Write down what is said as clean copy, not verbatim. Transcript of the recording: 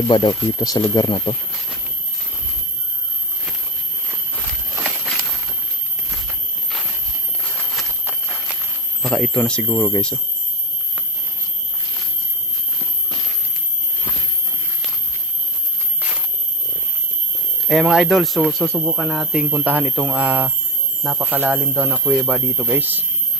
Ba daw dito sa lugar na to? Baka ito na siguro, guys. Oh. Eh mga idol, so susubukan nating puntahan itong napakalalim daw na kuweba dito, guys.